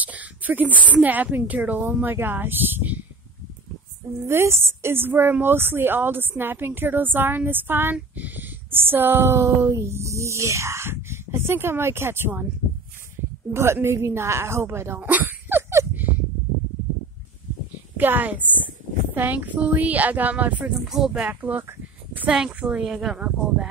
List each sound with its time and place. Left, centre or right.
0.0 s a sound: right
1.0 s speech: right
4.3 s a woman's voice: right
13.5 s a woman's voice: right
15.0 s a sound: right
17.9 s a woman's voice: right
20.8 s speech: centre
21.1 s speech: right
22.6 s speech: centre